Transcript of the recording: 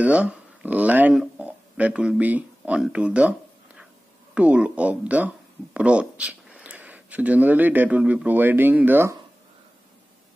The land that will be onto the tool of the broach. So generally that will be providing the